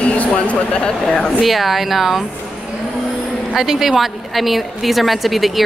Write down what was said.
These ones with the headbands. Yeah, I know. I think they want, I mean, these are meant to be the